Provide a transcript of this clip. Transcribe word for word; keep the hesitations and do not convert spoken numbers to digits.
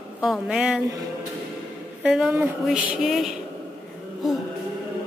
Oh man, I don't know who is she. Oh.